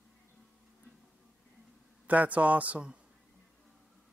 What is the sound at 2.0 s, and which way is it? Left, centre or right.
Speech, right.